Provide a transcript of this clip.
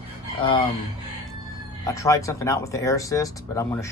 I tried something out with the air assist, but I'm going to